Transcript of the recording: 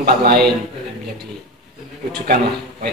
Tempat lain yang bisa dirujukan lah.